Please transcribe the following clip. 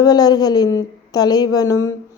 அலுவலர்களின் தலைவனும்.